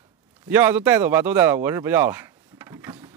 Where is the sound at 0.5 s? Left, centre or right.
Centre.